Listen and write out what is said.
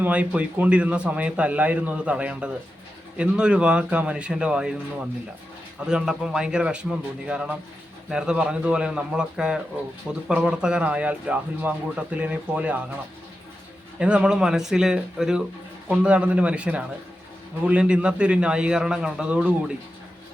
പോയിക്കൊണ്ടിരുന്ന സമയത്തല്ലായിരുന്നു അത് തടയേണ്ടത് എന്നൊരു വാക്ക് ആ മനുഷ്യന്റെ വായിൽ നിന്ന് വന്നില്ല. അത് കണ്ടപ്പം ഭയങ്കര വിഷമം തോന്നി. കാരണം നേരത്തെ പറഞ്ഞതുപോലെ നമ്മളൊക്കെ പൊതുപ്രവർത്തകനായാൽ രാഹുൽ മാങ്കൂട്ടത്തിലിനെ പോലെ ആകണം എന്ന് നമ്മൾ മനസ്സിൽ ഒരു കൊണ്ടു നടന്നൊരു മനുഷ്യനാണ്. പുള്ളിന്റെ ഇന്നത്തെ ഒരു ന്യായീകരണം കണ്ടതോടുകൂടി.